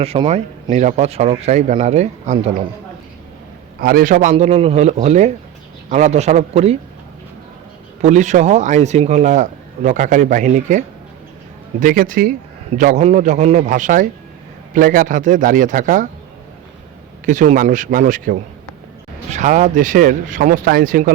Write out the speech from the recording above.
সময় নিরাপদ সড়ক চাই ব্যানারে আন্দোলন। আর এসব আন্দোলন হলে আমরা দোষারোপ করি পুলিশ সহ আইন শৃঙ্খলা রক্ষাকারী বাহিনীকে। দেখেছি জঘন্য জঘন্য ভাষায় প্ল্যাকার্ড হাতে দাঁড়িয়ে থাকা কিছু মানুষকেও। সারা দেশের সমস্ত আইন শৃঙ্খলা।